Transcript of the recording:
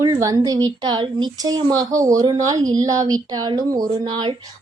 வந்துவிட்டால் நிச்சயமாக ஒரு நாள் இல்லாவிட்டாலும் ஒரு நாள்.